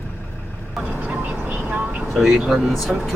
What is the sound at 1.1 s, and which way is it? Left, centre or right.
Speech, right.